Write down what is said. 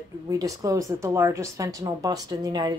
We disclosed that the largest fentanyl bust in the United